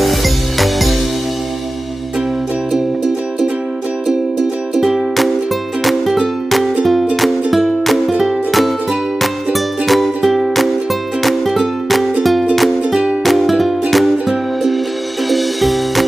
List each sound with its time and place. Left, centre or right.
0.0 s music: centre
2.7 s music: centre